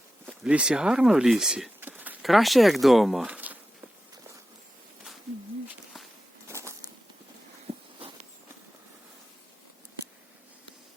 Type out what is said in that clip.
В лісі гарно в лісі. Краще, як вдома.